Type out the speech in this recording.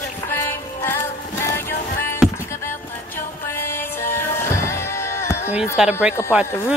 We just got to break apart the roots.